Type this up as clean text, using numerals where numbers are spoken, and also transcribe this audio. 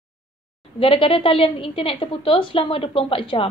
Gara-gara talian internet terputus selama 24 jam.